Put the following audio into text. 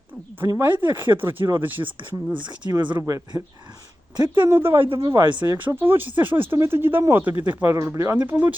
Понімаєте, як хитро ті родичі хотіли зробити? Ти ну давай добивайся. Якщо вийде щось, то ми тоді дамо тобі тих пару рублів, а не вийде,